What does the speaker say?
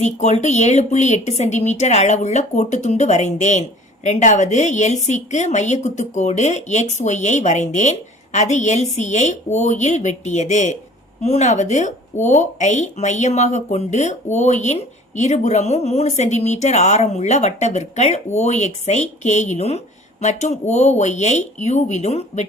Equal to 7.8 centimetre அளவுள்ள கோட்டுத்துண்டு வரைந்தேன். ரெண்டாவது, எல்சிக்கு மையக்குத்துக்கோடு XYஐ வரைந்தேன். அது எல்சியை ஓயில் வெட்டியது. மூணாவது, ஓஐ மையமாக கொண்டு ஓயின் இருபுறமும் 3 சென்டிமீட்டர் ஆரமுள்ள வட்டவிற்கள் OXஐ கேயிலும் மற்றும் OYஐ யூவிலும்.